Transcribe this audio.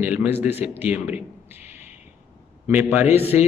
El mes de septiembre. Me parece.